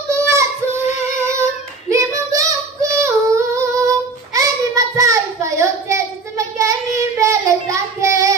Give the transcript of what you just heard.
Wetu ni Mungu mkuu, enyi mataifa yote tetemekeni mbele zake.